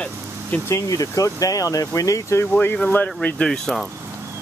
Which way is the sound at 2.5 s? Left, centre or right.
Left.